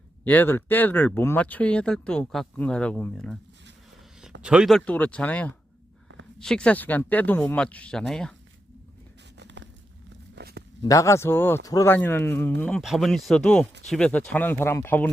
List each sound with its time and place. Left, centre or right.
0.3 s speech: centre
4.4 s speech: centre
9.4 s a sound: right
10.8 s speech: centre